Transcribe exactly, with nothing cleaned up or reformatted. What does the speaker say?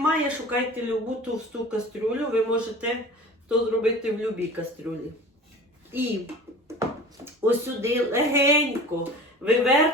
Немає, шукайте любу товсту кастрюлю, ви можете то зробити в любій кастрюлі. І ось сюди легенько.